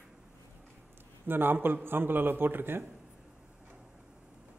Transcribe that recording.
இந்த நான் ஆம்கோல் அளவு போட்டிருக்கேன்.